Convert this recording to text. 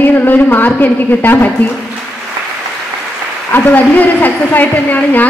എന്നുള്ളൊരു മാർക്ക് എനിക്ക് കിട്ടാൻ പറ്റി. അത് വലിയൊരു സക്സസ് ആയിട്ട് തന്നെയാണ് ഞാൻ.